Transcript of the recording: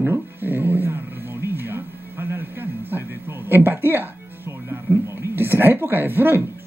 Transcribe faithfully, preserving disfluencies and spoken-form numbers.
¿No? Eh, empatía. Desde la época de Freud.